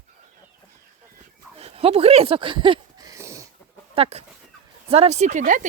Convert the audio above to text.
Обгризок. Так, зараз всі підете.